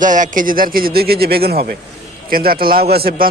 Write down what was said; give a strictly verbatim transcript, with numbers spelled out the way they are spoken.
এক কেজি, দেড় কেজি, দুই কেজি বেগুন হবে, কিন্তু একটা লাউ গাছে।